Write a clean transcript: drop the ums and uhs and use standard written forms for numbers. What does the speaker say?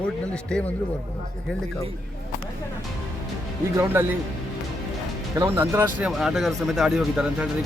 ಕೋರ್ಟ್ನಲ್ಲಿ ಸ್ಟೇ ಬಂದರೂ ಬರ್ಬೋದು, ಹೇಳಲಿಕ್ಕೆ ಆಗುದಿಲ್ಲ. ಈ ಗ್ರೌಂಡಲ್ಲಿ ಕೆಲವೊಂದು ಅಂತಾರಾಷ್ಟ್ರೀಯ ಆಟಗಾರರು ಸಮೇತ ಆಡಿ ಹೋಗಿದ್ದಾರೆ ಅಂತ ಹೇಳಿದ್ರೆ.